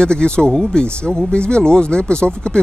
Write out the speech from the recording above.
Aqui o seu Rubens, é o Rubens Veloso, né? O pessoal fica